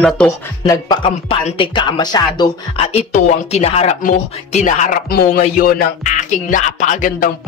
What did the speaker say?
Na to, nagpakampante ka masyado at ito ang kinaharap mo. Kinaharap mo ngayon ang aking napakagandang